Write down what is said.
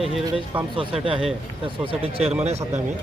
Heritage palm society आहे, त्या society chairman आहे सध्या मी.